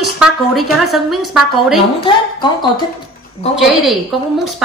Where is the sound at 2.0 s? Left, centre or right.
Centre.